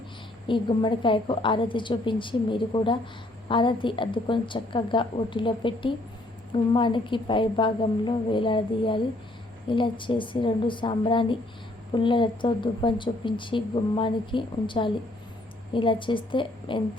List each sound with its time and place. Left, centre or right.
0.4 s speech: centre